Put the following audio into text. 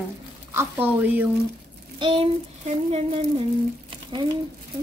Ako yung M, M, M, M, M, M.